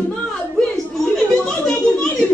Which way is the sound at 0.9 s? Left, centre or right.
Centre.